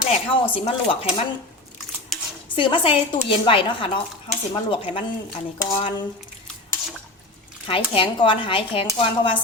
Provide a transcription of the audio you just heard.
แรกเฮาสิมาลวกให้มัน ซื้อมาใส่ตู้เย็นไว้เนาะค่ะเนาะเฮาสิมาลวกให้มันอันนี้ก่อน หายแข็งก่อนหายแข็งก่อนเพราะว่า